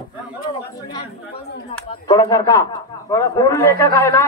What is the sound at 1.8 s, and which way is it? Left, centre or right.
Speech, centre.